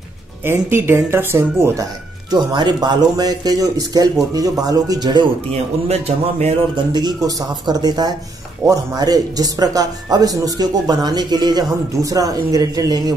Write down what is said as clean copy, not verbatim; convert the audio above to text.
Anti dandruff shampoo होता है, जो हमारे बालों में के जो स्कैल्प होती है, जो बालों की जड़ें होती हैं, उनमें जमा मैल और गंदगी को साफ कर देता है। और हमारे जिस प्रकार अब इस नुस्खे को बनाने के लिए जब हम दूसरा इंग्रेडिएंट लेंगे।